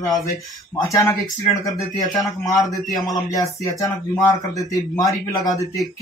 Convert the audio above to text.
राज है। अचानक एक्सीडेंट कर देते, अचानक मार देते, अमल अमलियात से अचानक बीमार कर देते, बीमारी पे लगा देते।